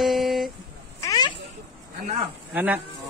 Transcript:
Anak. Anak.